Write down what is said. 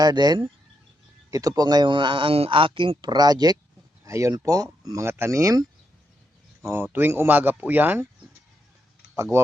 Garden. Ito po ngayon ang aking project. Ayun po, mga tanim. O, tuwing umaga po yan. Pag